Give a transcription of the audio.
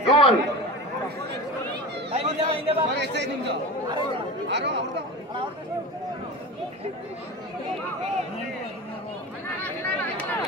2-1.